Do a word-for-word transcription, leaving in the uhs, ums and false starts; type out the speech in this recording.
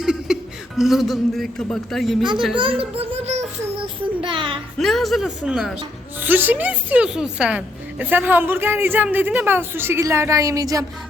Noodle direkt tabaktan yemeği tercih. Anne bunu, bunu da ısınasın da. Ne hazırlasınlar? Sushi mi istiyorsun sen? E sen hamburger yiyeceğim dedin ya, ben sushigillerden yemeyeceğim.